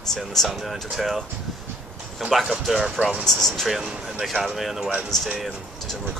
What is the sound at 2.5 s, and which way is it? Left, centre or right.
Speech, centre.